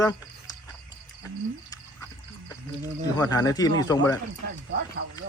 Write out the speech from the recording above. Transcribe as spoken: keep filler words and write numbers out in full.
สิฮอดหานาทีมันสิส่งบ่ได้ ท่านสอเฒ่าแล้ว